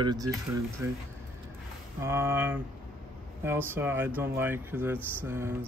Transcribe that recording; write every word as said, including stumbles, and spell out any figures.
Very differently. Uh, also, I don't like that uh,